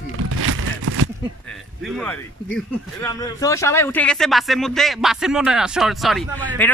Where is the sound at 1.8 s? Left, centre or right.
Centre.